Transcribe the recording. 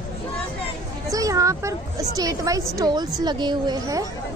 तो यहाँ पर state wise stalls लगे हुए हैं।